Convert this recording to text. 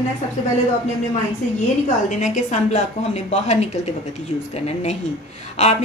सबसे पहले तो अपने अपने माइंड से ये निकाल देना है कि सन ब्लॉक को हमने बाहर निकलते वक्त ही यूज़ करना है। नहीं, आपने।